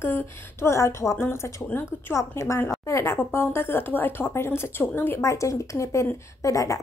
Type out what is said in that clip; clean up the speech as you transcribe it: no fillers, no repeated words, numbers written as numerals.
គឺធ្វើឲ្យទ្រាប់និងសាច់ជ្រូកហ្នឹងគឺជាប់គ្នាបានល្អ។ ពេលដែលដាក់បំពងទៅគឺអត់ធ្វើឲ្យទ្រាប់និងសាច់ជ្រូកហ្នឹងវាបែកចេញពីគ្នាពេលដែលដាក់។